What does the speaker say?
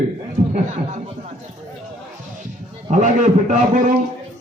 అలాగే పిఠాపురం.